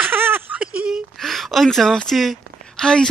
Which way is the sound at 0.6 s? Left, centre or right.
Right.